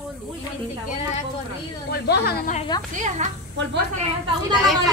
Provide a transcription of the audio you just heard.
Ni siquiera la ha corrido. Polvosa nomás allá. Sí, ajá. Polvosa nomás está una.